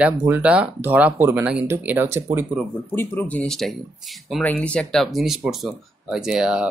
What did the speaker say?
ভুলটা ধরা পড়বে না, কিন্তু এটা হচ্ছে পরিপূরক ভুল। পরিপূরক জিনিসটা কি? তোমরা ইংলিশে একটা জিনিস পড়ছো, ওই যে।